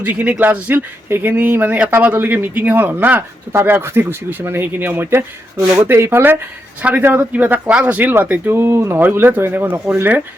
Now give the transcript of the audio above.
যিখিনি ক্লাছ আছিল সেইখিনি মানে 1 বজালৈকে মিটিং এখন হ'ল না, তো তাৰে আগতে গুচি গৈছে মানে সেইখিনি সময়তে। আৰু লগতে এইফালে 4টা বজাত কিবা এটা ক্লাছ আছিল, বাট এইটো নহয় বোলে, তো এনেকৈ নকৰিলে।